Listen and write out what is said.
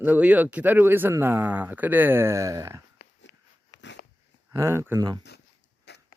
너 이거 기다리고 있었나? 그래. 어, 그놈.